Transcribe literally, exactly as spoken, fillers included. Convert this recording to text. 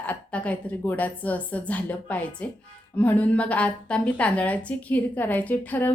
आत्ता काहीतरी गोडाचं असं झालं पाहिजे, म्हणून मग आत्ता मी तांदळाची खीर करायची ठरवली.